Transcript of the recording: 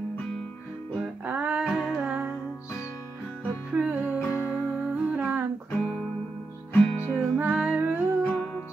Were I less a prude, I'm close to my roots.